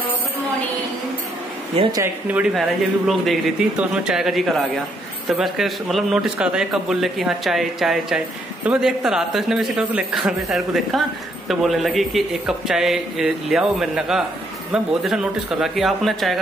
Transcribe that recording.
Good morning. ये ना चाय कितनी बड़ी फैन है, ये भी ब्लॉग देख रही थी तो उसमें चाय का जिक्र आ गया, तो मैं इसके मतलब नोटिस करता है कब बोल रहे कि हाँ चाय चाय चाय, तो मैं देखता रहा। तो इसने वैसे को देखा, मेरे साइड को देखा तो बोलने लगी कि एक कप चाय ले आओ। मैंने कहा, मैं बहुत ऐसा नोटिस कर रहा कि आप ना चाय का।